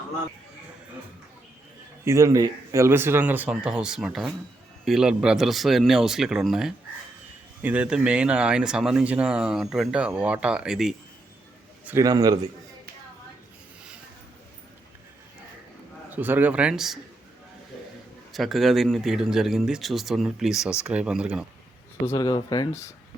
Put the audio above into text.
ఇదండి ఎల్బీ శ్రీరామ్ గారి సొంత హౌస్ అన్నమాట. ఇలా బ్రదర్స్ ఎన్ని హౌస్లు ఇక్కడ ఉన్నాయి. ఇదైతే మెయిన్ ఆయన సంబంధించిన అటువంటి వాటా ఇది శ్రీరామ్ గారిది. చూసారుగా ఫ్రెండ్స్, చక్కగా దీన్ని తీయడం జరిగింది. చూస్తుండే ప్లీజ్ సబ్స్క్రైబ్ అందరికీ. చూసారు కదా ఫ్రెండ్స్.